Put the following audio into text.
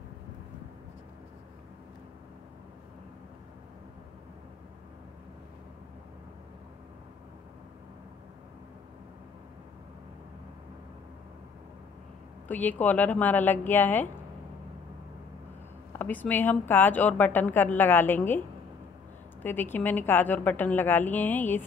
तो ये कॉलर हमारा लग गया है। अब इसमें हम काज और बटन कर लगा लेंगे। तो ये देखिए मैंने काज और बटन लगा लिए हैं। ये।